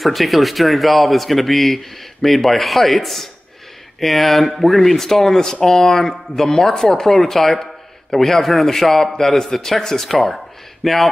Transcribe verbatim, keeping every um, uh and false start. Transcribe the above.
Particular steering valve is gonna be made by Heidts, and we're gonna be installing this on the Mark four prototype that we have here in the shop. That is the Texas car. Now,